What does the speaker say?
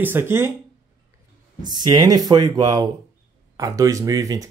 Isso aqui? Se n for igual a 2024,